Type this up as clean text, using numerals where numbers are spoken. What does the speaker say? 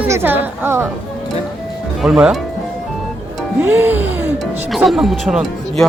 잘, 어. 얼마야? 139,000원. 이야.